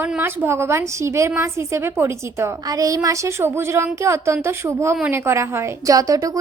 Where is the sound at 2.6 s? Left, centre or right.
Right.